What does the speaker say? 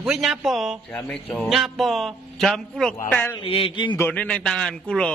Kowe nyapo? Jame, Cuk. Nyapo? Jamku lho tel iki nggone ning tanganku lho.